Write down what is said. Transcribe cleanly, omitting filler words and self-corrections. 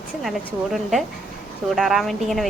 നല്ല ചൂടുണ്ട്. ചൂടാറാൻ വേണ്ടി ഇങ്ങനെ.